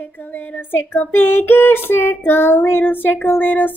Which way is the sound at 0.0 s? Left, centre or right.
Left.